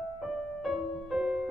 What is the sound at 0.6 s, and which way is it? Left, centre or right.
Music, centre.